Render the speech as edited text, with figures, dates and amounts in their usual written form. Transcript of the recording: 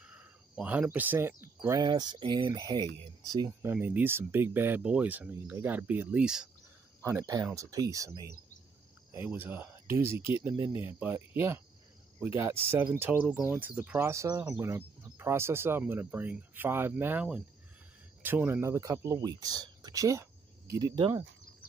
100% grass and hay. And see, I mean, these some big bad boys. I mean, they got to be at least 100 pounds a piece. I mean, it was a doozy getting them in there. But yeah, we got 7 total going to the processor. I'm going to bring 5 now and 2 in another couple of weeks. But yeah, get it done.